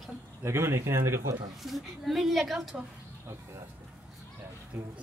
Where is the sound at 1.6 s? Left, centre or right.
Centre.